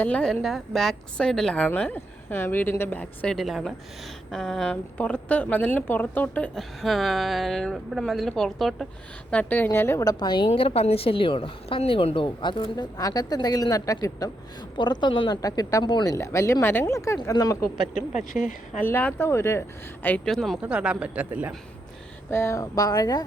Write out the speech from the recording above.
എല്ലാം എന്റെ ബാക്ക് സൈഡിലാണ്, വീടിന്റെ ബാക്ക് സൈഡിലാണ്. പുറത്ത് മതിലിന് പുറത്തോട്ട്, ഇവിടെ മതിലിന് പുറത്തോട്ട് നട്ട് കഴിഞ്ഞാൽ ഇവിടെ ഭയങ്കര പന്നിശല്യമാണ്, പന്നി കൊണ്ടുപോകും. അതുകൊണ്ട് അകത്തെന്തെങ്കിലും നട്ടാൽ കിട്ടും, പുറത്തൊന്നും നട്ടാൽ കിട്ടാൻ പോണില്ല. വലിയ മരങ്ങളൊക്കെ നമുക്ക് പറ്റും, പക്ഷേ അല്ലാത്ത ഒരു ഐറ്റവും നമുക്ക് നടാൻ പറ്റത്തില്ല. വാഴ.